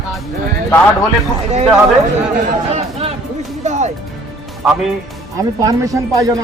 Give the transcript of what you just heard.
Card হলে খুব সুবিধা হবে। আমি পারমিশন পাই যেন।